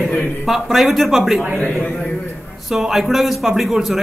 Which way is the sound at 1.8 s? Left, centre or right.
Left.